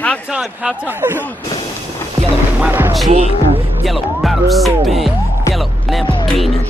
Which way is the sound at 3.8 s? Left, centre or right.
Centre.